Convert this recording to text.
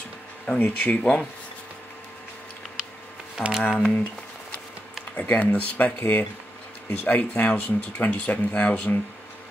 Only a cheap one. And again, the spec here is 8,000 to 27,000.